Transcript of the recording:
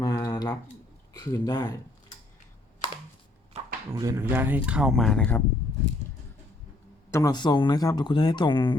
มารับคืนได้ โรงเรียนอนุญาตให้เข้ามานะครับ กำหนดส่งนะครับเดี๋ยวคุณจะให้ส่ง